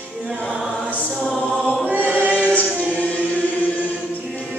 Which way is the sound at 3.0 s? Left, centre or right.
Left.